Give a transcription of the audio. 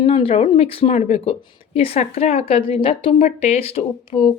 ಇನ್ನೊಂದು round mix ಮಾಡಬೇಕು. ಈ ಸಕ್ಕರೆ ಹಾಕೋದ್ರಿಂದ ತುಂಬ ಟೇಸ್ಟ್, ಉಪ್ಪು.